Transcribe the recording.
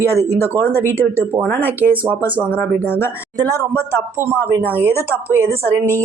இந்த குழந்தை வீட்டை விட்டு போனால் நான் கேஸ் வாபஸ் வாங்குறேன் அப்படின்னாங்க. இதெல்லாம் ரொம்ப தப்புமா அப்படின்னாங்க. எது தப்பு எது சரின்னு நீங்கள்.